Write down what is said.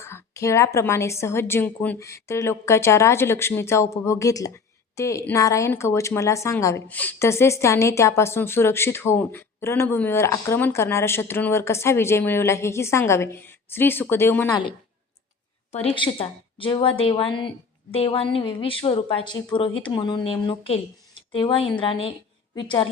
खेळाप्रमाणे सहज जिंकून त्रैलोक्याच्या राजलक्ष्मीचा उपभोग घेतला, ते नारायण कवच मला सांगावे. तसेच त्याने त्यापासून सुरक्षित होऊन रणभूमीवर आक्रमण करणाऱ्या शत्रूंवर कसा विजय मिळविला हेही सांगावे. श्री शुकदेव म्हणाले, परीक्षिता, जेव्हा देवांनी विश्वरूपाची पुरोहित म्हणून नेमणूक केली, तेव्हा इंद्राने विचारले.